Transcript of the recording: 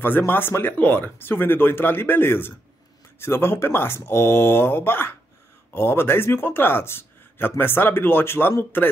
Fazer máxima ali agora. Se o vendedor entrar ali, beleza. Senão vai romper máxima. Oba! Oba, 10 mil contratos. Já começaram a abrir lote lá no